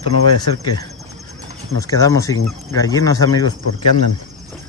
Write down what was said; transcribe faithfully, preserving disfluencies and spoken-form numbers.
Esto no vaya a ser que nos quedamos sin gallinas, amigos, porque andan.